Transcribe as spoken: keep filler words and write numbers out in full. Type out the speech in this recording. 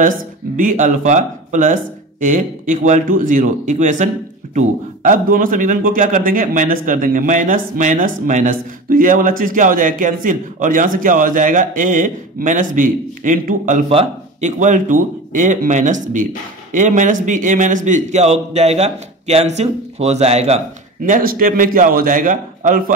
Plus b alpha plus a equal to zero, equation two. अब दोनों समीकरण को क्या कर देंगे, माइनस कर देंगे, minus minus minus, तो यह वाला चीज क्या हो जाएगा, कैंसिल, और यहाँ से क्या हो जाएगा, a minus b into alpha equal to a minus b, a minus b a minus b क्या हो जाएगा, कैंसिल हो जाएगा। नेक्स्ट स्टेप में क्या हो जाएगा, अल्फा।